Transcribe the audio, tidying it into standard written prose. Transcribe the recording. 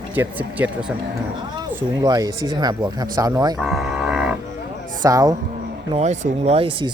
77%นะครับสูง145บวกครับ สาวน้อย สาวน้อยสูง140